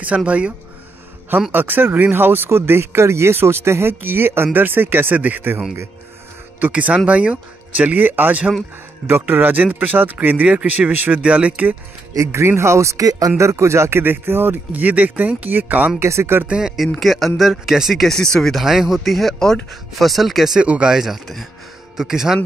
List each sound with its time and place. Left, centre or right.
0.0 s speech: right
1.5 s a man's voice: right
4.5 s speech: right
6.7 s speech: right
12.2 s a man's voice: right
16.0 s speech: right
16.4 s speech: centre
17.0 s speech: centre
17.4 s speech: centre
18.0 s speech: centre
18.5 s speech: centre
20.6 s speech: right
20.9 s speech: centre